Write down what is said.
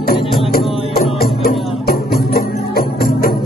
(no speech)